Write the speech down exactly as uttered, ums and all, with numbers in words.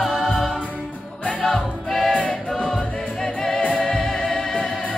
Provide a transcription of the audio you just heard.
Upendo, upendo, lelele.